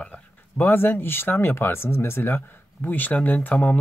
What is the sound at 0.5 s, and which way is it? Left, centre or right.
Speech, left.